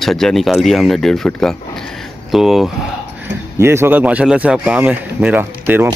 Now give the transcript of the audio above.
छज्जा निकाल दिया हमने 1.5 फीट का। तो ये इस वक्त माशाल्लाह से आप काम है मेरा 13वां।